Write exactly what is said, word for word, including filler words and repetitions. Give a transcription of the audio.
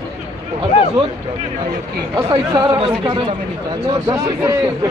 Ați văzut? Asta e țara în care... Da, sigur.